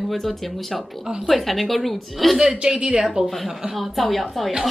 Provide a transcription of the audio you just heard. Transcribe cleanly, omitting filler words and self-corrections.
会不会做节目效果？会才能够入职。即係 JD 嘅一部分係嘛？哦，造谣造谣。